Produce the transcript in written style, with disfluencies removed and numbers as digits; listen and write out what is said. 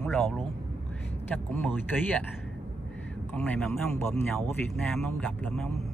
Lồ luôn, chắc cũng 10 kg ạ. Con này mà mấy ông bợm nhậu ở Việt Nam ông gặp là mấy ông.